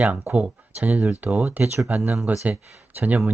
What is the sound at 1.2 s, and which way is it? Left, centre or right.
Speech, right.